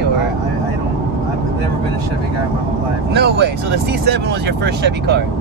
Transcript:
Or? I don't. I've never been a Chevy guy my whole life. No way. So the C7 was your first Chevy car?